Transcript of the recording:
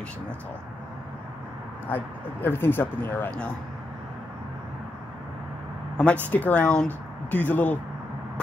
That's all. Everything's up in the air right now. I might stick around, do the little